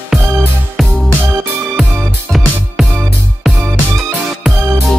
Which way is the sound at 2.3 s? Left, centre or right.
Centre.